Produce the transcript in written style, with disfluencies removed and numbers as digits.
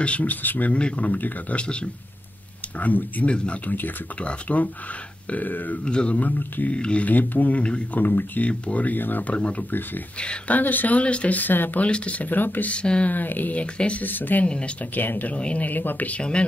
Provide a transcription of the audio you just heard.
Στη σημερινή οικονομική κατάσταση, αν είναι δυνατόν και εφικτό αυτό, δεδομένου ότι λείπουν οι οικονομικοί πόροι για να πραγματοποιηθεί. Πάντως σε όλες τις πόλεις της Ευρώπης οι εκθέσεις δεν είναι στο κέντρο, είναι λίγο απειρχαιωμένο.